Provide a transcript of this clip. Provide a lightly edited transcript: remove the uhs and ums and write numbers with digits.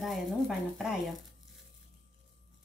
Praia, não vai na praia?